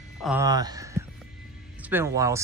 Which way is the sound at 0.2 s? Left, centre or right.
Centre.